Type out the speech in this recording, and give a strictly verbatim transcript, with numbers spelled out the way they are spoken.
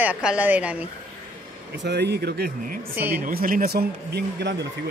De acá la de Nami. Esa de ahí creo que es, ¿no? Esa Sí. línea. Porque esas líneas son bien grandes las figuras.